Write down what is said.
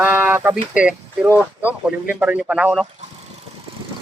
Cavite. Pero ito, makulimlim pa rin yung panahon, no?